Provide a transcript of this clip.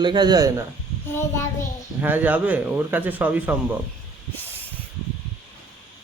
লেখা যায় না। হ্যাঁ, যাবে। হ্যাঁ যাবে, ওর কাছে সবই সম্ভব।